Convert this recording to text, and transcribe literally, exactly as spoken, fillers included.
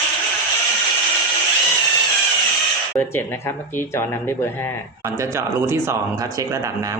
เบอร์เจ็ดนะครับ เมื่อกี้เจาะนำด้วยเบอร์ห้าก่อนจะเจาะรูที่สองครับ เช็คระดับน้ำ